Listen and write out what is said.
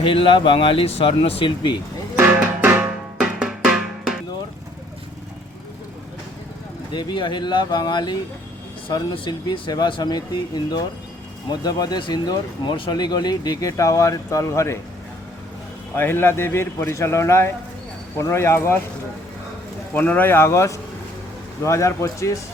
অহিল্যা বাঙালি স্বর্ণশিল্পী ইন্দোর, দেবী অহিল্যা বাঙালি স্বর্ণশিল্পী সেবা সমিতি, ইন্দোর, মধ্যপ্রদেশ, ইন্দোর, মোরসলি গলি, ডিকে টাওয়ার তলঘরে। অহিল্যা দেবীর পরিচালনায় 15ই আগস্ট 2025।